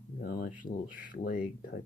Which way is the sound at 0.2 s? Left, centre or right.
Left.